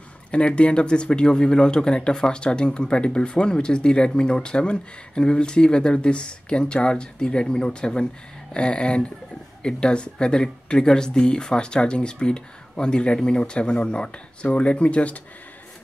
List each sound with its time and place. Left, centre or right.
0.3 s speech: left